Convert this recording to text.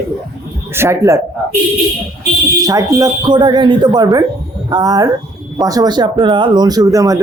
60 লাখ, 60 লক্ষ টাকায় নিতে পারবেন। আর পাশাপাশি আপনারা লোন সুবিধার মাধ্যমে।